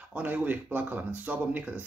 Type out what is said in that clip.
Ona je uvijek plakala nad sobom, nikada se